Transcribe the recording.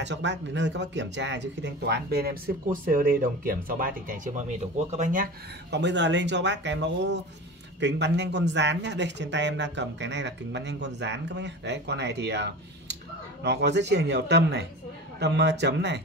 Cho các bác đến nơi các bác kiểm tra trước khi thanh toán. Bên em ship code COD đồng kiểm 63 tỉnh thành trên mọi miền Tổ quốc các bác nhé. Còn bây giờ lên cho bác cái mẫu kính bắn nhanh con gián nhá. Đây trên tay em đang cầm cái này là kính bắn nhanh con gián các bác nhé. Đấy, con này thì nó có rất là nhiều tâm này, tâm chấm này.